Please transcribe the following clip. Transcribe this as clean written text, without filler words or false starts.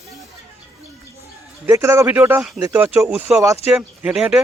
দেখতে থাকো ভিডিওটা, দেখতে পাচ্ছ উৎসব আসছে হেঁটে হেঁটে।